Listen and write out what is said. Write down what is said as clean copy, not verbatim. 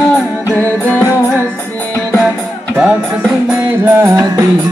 दे दे ओ हसीना, वापस मेरा।